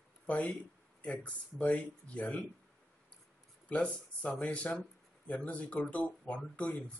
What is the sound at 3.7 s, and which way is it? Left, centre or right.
Speech, centre.